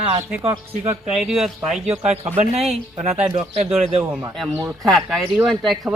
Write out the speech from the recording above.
હાથે કોક શીખક કર્યું હોત, ભાઈ ગયો, કઈ ખબર નહીં, પણ અત્યારે ડોક્ટર જોડે જવું અમારે. એ મૂર્ખા, કરી હોય ને તો ખબર.